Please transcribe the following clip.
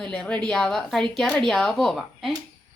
റെഡിയാവാ, കഴിക്കാൻ റെഡിയാവാ, പോവാം.